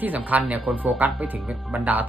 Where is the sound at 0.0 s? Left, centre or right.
Right.